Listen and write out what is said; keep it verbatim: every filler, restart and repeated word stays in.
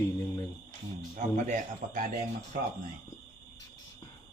สี่หนึ่งหนึ่ง อืมเอาปลาแดงเอาปากกาแดงมาครอบหน่อย